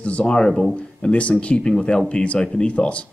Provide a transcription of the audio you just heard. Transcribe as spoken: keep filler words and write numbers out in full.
Desirable and less in keeping with L P's open ethos.